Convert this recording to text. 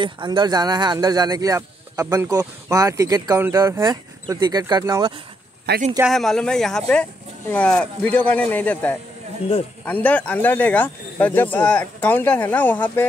अंदर जाना है, अंदर जाने के लिए अपन को वहाँ टिकट काउंटर है तो टिकट काटना होगा। I think क्या है मालूम है, यहाँ पे वीडियो करने नहीं देता है। अंदर अंदर देगा, पर जब काउंटर है ना वहाँ पे।